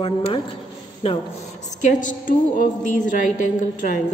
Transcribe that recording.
1 mark. Now sketch two of these right angle triangle.